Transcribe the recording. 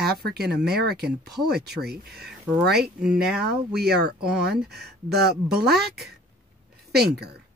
African American poetry. Right now we are on the Black Finger.